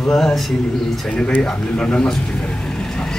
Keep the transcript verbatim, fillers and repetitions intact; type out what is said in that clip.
Basili छैन कोही, हामीले लन्डनमा सुटिङ गरेको थियौँ।